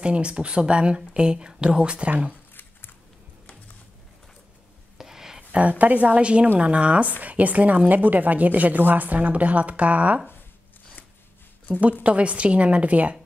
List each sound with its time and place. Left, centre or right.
0.0 s speech: right
4.9 s a sound: centre
5.5 s a woman's voice: right
12.0 s speech: right